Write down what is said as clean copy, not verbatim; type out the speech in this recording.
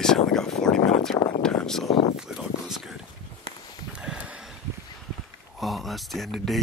It's only got 40 minutes of runtime, so hopefully it all goes good. Well, that's the end of day.